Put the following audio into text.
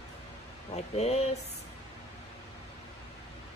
Like this.